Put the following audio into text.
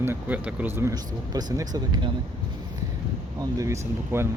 Я так розумію, що це працівник все-таки, а не. Вон дивіться, буквально.